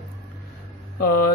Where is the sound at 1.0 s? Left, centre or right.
Left.